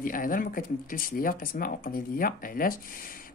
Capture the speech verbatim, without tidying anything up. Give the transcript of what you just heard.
أيضا ما كتمثلش ليا قسمه اقليديه. علاش؟